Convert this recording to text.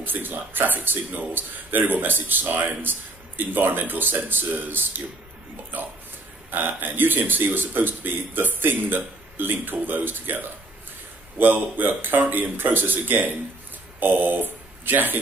Things like traffic signals, variable message signs, environmental sensors, whatnot. And UTMC was supposed to be the thing that linked all those together. Well, we are currently in process again of jacking